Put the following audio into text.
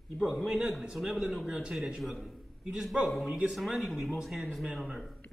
You broke. You ain't ugly. So never let no girl tell you that you ugly. You just broke. But when you get some money, you can be the most handsome man on earth.